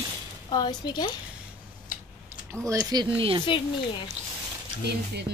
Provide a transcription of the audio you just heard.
और इसमें क्या है? वो है फिरनी है। फिरनी है। तीन फिरनी।